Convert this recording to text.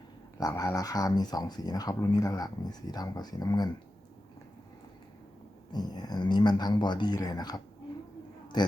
หลากหลายราคามี 2 สีนะครับ รุ่นนี้หลักๆมีสีดำกับสีน้ำเงิน นี่อันนี้มันทั้ง body เลยนะครับ แต่